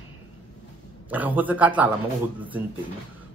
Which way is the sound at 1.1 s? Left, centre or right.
Centre.